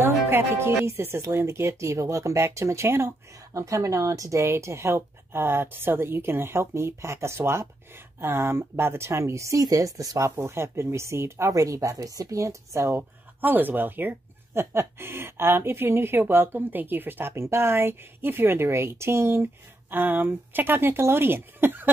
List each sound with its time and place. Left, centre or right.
0.0 s speech: right